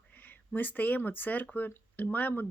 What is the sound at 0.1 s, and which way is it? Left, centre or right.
Speech, left.